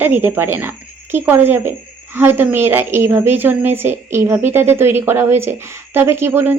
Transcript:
দিতে পারে না। কী করা যাবে? হয়তো মেয়েরা এইভাবেই জন্মেছে, এইভাবেই তাদের তৈরি করা হয়েছে। তবে কী বলুন?